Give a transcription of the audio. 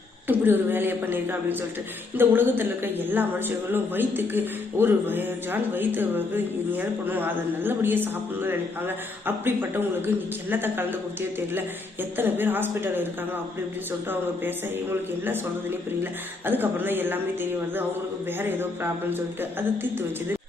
இப்படி ஒரு வேலையை பண்ணியிருக்கா அப்படின்னு சொல்லிட்டு. இந்த உலகத்தில் இருக்க எல்லா மனுஷங்களும் வயிற்றுக்கு ஒரு ஜான் வயிற்று வந்து நிரப்பணும், அதை நல்லபடியாக சாப்பிடணும்னு நினைப்பாங்க. அப்படிப்பட்டவங்களுக்கு நீ என்னத்தை கலந்து கொடுத்தியோ தெரியல, எத்தனை பேர் ஹாஸ்பிட்டலில் இருக்காங்க அப்படி இப்படின்னு சொல்லிட்டு அவங்க பேச இவங்களுக்கு என்ன சொல்றதுன்னே புரியல. அதுக்கப்புறம் தான் எல்லாமே தெரிய வருது, அவங்களுக்கு வேற ஏதோ ப்ராப்ளம்னு சொல்லிட்டு அதை தீர்த்து வச்சது.